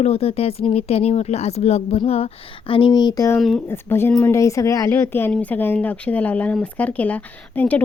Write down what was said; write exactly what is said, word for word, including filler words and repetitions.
होतं, त्याच निमित्ताने म्हटलं आज ब्लॉग बनवावा. आणि मी इथं भजन मंडळी सगळे आले होते आणि मी सगळ्यांना अक्षदा लावला, नमस्कार केला त्यांच्या.